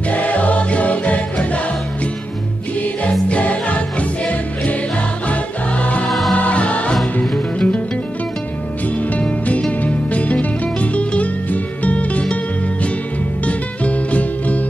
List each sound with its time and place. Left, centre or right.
0.1 s music: left
2.8 s music: left
6.0 s music: centre
6.3 s music: left
9.0 s music: left
13.5 s music: left